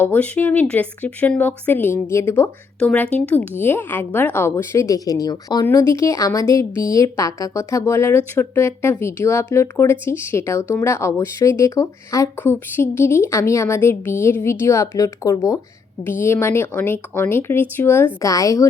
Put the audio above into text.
অবশ্যই আমি ডেসক্রিপশন বক্সে লিঙ্ক দিয়ে দেবো, তোমরা কিন্তু গিয়ে একবার অবশ্যই দেখে নিও। অন্যদিকে আমাদের বিয়ের পাকা কথা বলারও ছোট্ট একটা ভিডিও আপলোড করেছি, সেটাও তোমরা অবশ্যই দেখো। আর খুব শিগগিরই আমি আমাদের বিয়ের ভিডিও আপলোড করব। বিয়ে মানে অনেক অনেক রিচুয়ালস, গায়ে।